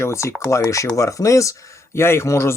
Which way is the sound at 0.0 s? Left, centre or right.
Left.